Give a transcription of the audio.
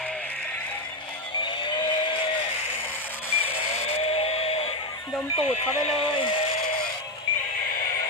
ดมตูดเขาไปเลย